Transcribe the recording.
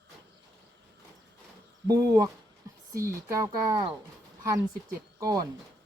บวก 499 1,017 ก้อน